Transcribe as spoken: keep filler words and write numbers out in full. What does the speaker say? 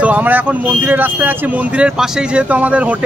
তো আমরা এখন মন্দিরের রাস্তায় আছি, মন্দিরের পাশেই যেহেতু আমাদের হোটেল।